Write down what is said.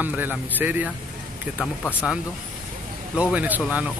Hambre, la miseria que estamos pasando los venezolanos.